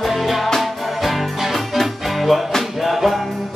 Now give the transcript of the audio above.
Guajira.